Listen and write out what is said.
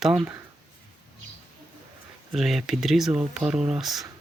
Вже я підрізував пару раз.